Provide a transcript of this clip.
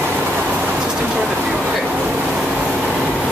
Just enjoy the view. Okay.